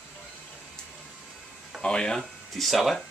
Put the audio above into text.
Oh yeah? Do you sell it?